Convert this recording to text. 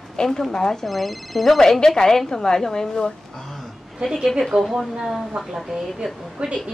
Em thông báo cho chồng em. Thì lúc mà em biết cái em thông báo cho chồng em luôn. Thế thì cái việc cầu hôn hoặc là cái việc quyết định đi.